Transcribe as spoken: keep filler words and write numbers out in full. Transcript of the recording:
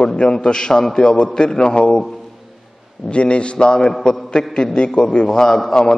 পর্যন্ত শান্তি অবতীর্ণ হোক, যিনি ইসলামের প্রত্যেকটি দিক ও বিভাগ আমাদের।